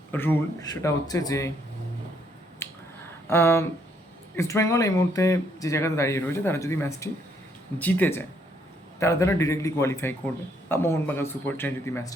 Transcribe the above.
rule, সেটা হচ্ছে যে ইস্টবেঙ্গল এই মুহূর্তে যে জায়গাতে দাঁড়িয়ে রয়েছে, তারা যদি ম্যাচটি জিতে যায় তারা তারা ডিরেক্টলি কোয়ালিফাই করবে, বা মোহনবাগান সুপার জায়ান্ট যদি ম্যাচটা